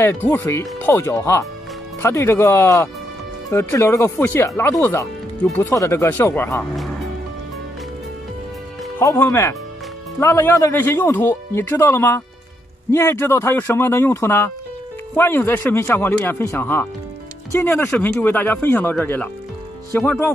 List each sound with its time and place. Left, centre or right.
0.0 s speech: centre
8.9 s speech: centre